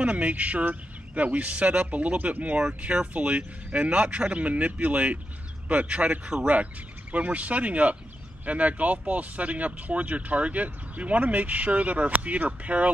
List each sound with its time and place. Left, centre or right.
0.0 s speech: right